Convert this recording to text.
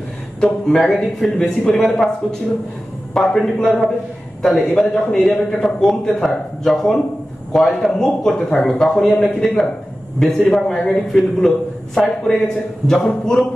তো magnetic field বেশি পরিমাণে পাস করছিল পারপেন্ডিকুলার ভাবে। তাহলে এবারে যখন এরিয়া ভেক্টরটা কমতে থাক, যখন কয়েলটা মুভ করতে থাকলো, তখনই আমরা কি দেখলাম? বেশিরভাগ ম্যাগনেটিক ফিল্ড গুলো সাইড করে গেছে। যখন পুরো